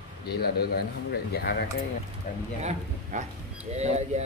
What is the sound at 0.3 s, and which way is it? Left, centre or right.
A man's voice, left.